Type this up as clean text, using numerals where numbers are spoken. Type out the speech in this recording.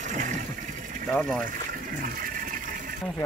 Đó rồi.